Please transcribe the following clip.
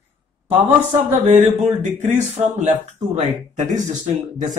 Powers of the variable decrease from left to right, that is descending.